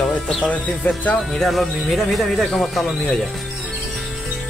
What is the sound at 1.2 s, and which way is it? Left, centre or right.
Speech, centre.